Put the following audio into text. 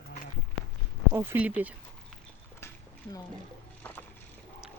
O, Filip jedzie. No.